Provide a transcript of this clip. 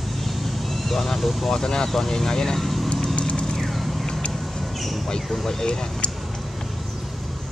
តោះណាដូរថ្មទៅណាតោះញ៉ៃញ៉ៃណាវាយកូនវាយអីណា។